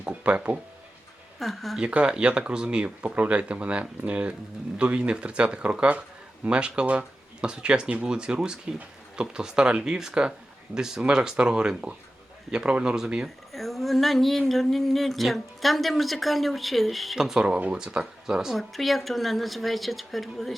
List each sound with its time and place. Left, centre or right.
0.0 s speech: right
1.4 s speech: centre
1.8 s speech: centre
13.2 s speech: centre
17.2 s speech: centre